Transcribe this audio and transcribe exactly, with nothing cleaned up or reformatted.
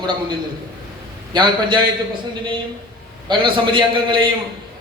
നമ്മുടെ മുന്നിൽ നിൽക്കുക. ഞാൻ പഞ്ചായത്ത് പ്രസിഡന്റിനെയും ഭരണസമിതി അംഗങ്ങളെയും.